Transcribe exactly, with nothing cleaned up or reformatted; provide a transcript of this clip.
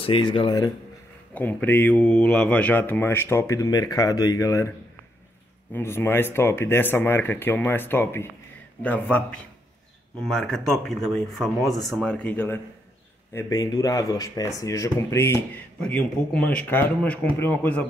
Vocês, galera. Comprei o lava-jato mais top do mercado aí, galera. Um dos mais top dessa marca aqui é o mais top da V A P. Uma marca top também, famosa essa marca aí, galera. É bem durável as peças. Eu já comprei, paguei um pouco mais caro, mas comprei uma coisa